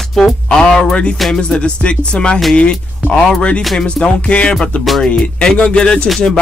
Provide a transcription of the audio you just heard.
Already famous, let it stick to my head. Already famous, don't care about the bread. Ain't gonna get attention by.